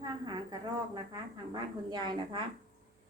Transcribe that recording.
ผ้าหางกระรอกนะคะ ทางบ้านคุณยายนะคะ